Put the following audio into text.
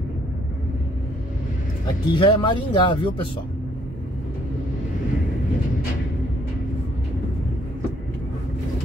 Aqui já é Maringá, viu, pessoal?